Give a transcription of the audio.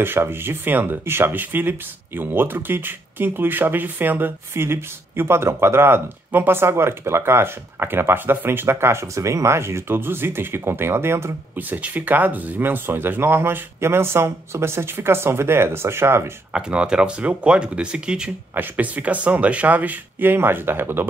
Chaves de fenda e chaves Phillips, e um outro kit que inclui chaves de fenda, Phillips e o padrão quadrado. Vamos passar agora aqui pela caixa. Aqui na parte da frente da caixa você vê a imagem de todos os itens que contém lá dentro, os certificados, as menções às normas e a menção sobre a certificação VDE dessas chaves. Aqui na lateral você vê o código desse kit, a especificação das chaves e a imagem da régua.